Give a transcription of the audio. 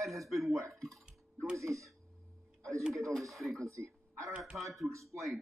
Has been wet. Who is this? How did you get on this frequency? I don't have time to explain.